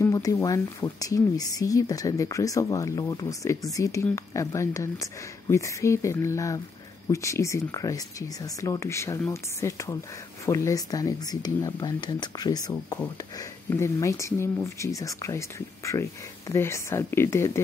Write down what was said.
Timothy 1:14, we see that and the grace of our Lord was exceeding abundant with faith and love which is in Christ Jesus. Lord, we shall not settle for less than exceeding abundant grace, O God. In the mighty name of Jesus Christ, we pray. There